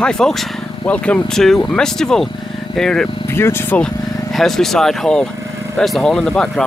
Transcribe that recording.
Hi folks, welcome to Messtival here at beautiful Hesleyside Hall. There's the hall in the background.